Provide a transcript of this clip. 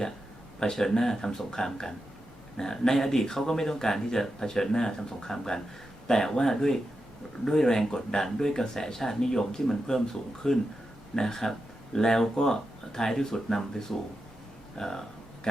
เผชิญหน้าทำสงครามกัน นะในอดีตเขาก็ไม่ต้องการที่จะเผชิญหน้าทำสงครามกัน แต่ว่าด้วยแรงกดดันด้วยกระแสชาตินิยมที่มันเพิ่มสูงขึ้นนะครับ แล้วก็ท้ายที่สุดนำไปสู่